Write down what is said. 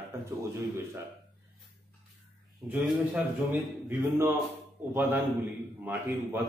একটা হচ্ছে অজৈব সার। জৈব সার জমির বিভিন্ন উপাদানগুলি, মাটির উপাদান।